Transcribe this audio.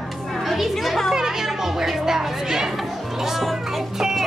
What kind of animal wears that skin? A turtle.